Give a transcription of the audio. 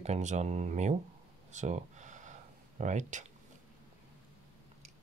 Depends on mu. So right.